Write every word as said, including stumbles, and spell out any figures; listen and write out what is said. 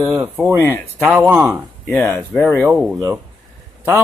Four inch, Taiwan. Yeah, it's very old though.